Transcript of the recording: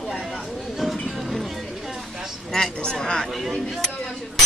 That is hot.